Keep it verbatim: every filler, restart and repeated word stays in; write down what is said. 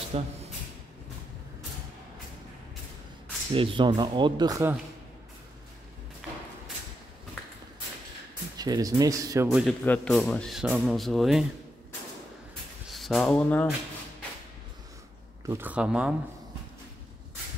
Здесь зона отдыха. Через месяц все будет готово. Санузлы, сауна, тут хамам.